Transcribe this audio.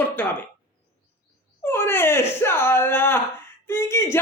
করতে হবে। ওরে শালা, তুই কি?